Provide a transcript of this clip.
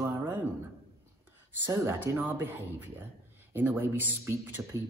Our own, so that in our behaviour, in the way we speak to people,